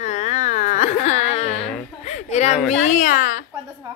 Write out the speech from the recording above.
Ah, era mía.